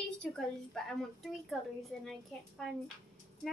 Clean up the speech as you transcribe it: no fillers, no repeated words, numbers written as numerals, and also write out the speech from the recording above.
These two colors, but I want three colors and I can't find.